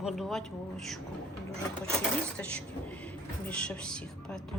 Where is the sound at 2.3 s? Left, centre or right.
Centre.